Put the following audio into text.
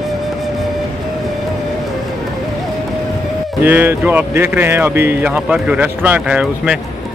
ये जो आप देख रहे हैं अभी यहाँ पर जो रेस्टोरेंट है उसमें।